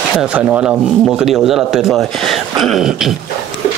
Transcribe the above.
Phải nói là một cái điều rất là tuyệt vời.